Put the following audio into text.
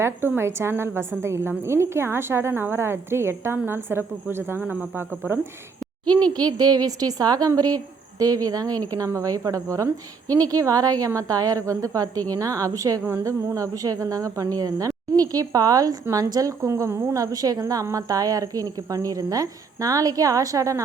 Back to my channel Vasantha Illam. இன்றைக்கி ஆஷாட நவராத்திரி 8ஆம் நாள் சிறப்பு பூஜை தாங்க நம்ம பார்க்க போகிறோம். இன்றைக்கி தேவி ஸ்ரீ சாகம்பரி தேவி தாங்க இன்றைக்கி நம்ம வழிபட போகிறோம். இன்றைக்கி வாராகி அம்மா தாயாருக்கு வந்து பார்த்திங்கன்னா அபிஷேகம் வந்து 3 அபிஷேகம் தாங்க பண்ணியிருந்தேன். இன்றைக்கி பால், மஞ்சள், குங்குமம் 3 அபிஷேகம் தான் அம்மா தாயாருக்கு இன்றைக்கி பண்ணியிருந்தேன். நாளைக்கு ஆஷாட